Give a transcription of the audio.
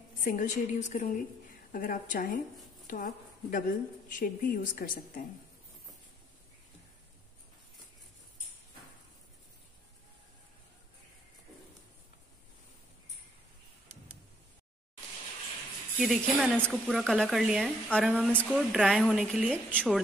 Single shade use करूँगी, अगर आप चाहें तो आप डबल शेड भी यूज़ कर सकते हैं। ये देखिए मैंने इसको पूरा कलर कर लिया है और अब हम इसको ड्राई होने के लिए छोड़।